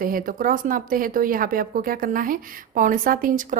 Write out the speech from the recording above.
हैं। तो क्रॉस नापते हैं तो यहाँ पे आपको क्या करना है, 6.75 इंच।